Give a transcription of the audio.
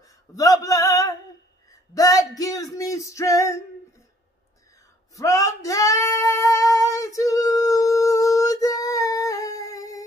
The blood that gives me strength from day to day.